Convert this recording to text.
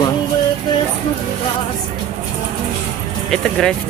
Это граффити.